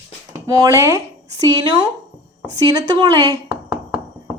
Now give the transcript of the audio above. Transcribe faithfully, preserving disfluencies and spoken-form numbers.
മോളെ സീനു, സീനത്ത് മോളെ.